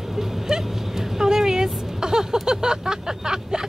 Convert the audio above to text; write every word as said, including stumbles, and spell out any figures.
Oh, there he is.